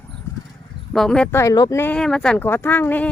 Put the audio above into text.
บอกแม่ต้อยหลบแน่ มาสั่นขอทางแน่